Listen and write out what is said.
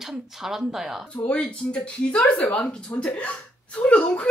참 잘한다 야. 저희 진짜 기절했어요. 마네킹 전체. 소리가 너무 크게.